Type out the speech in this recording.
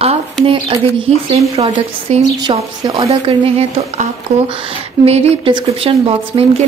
आपने अगर यही same product same shop से ऑर्डर करने हैं तो आपको मेरी डिस्क्रिप्शन बॉक्स में इनके